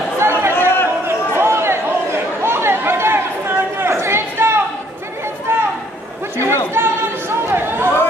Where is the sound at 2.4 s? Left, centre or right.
Right.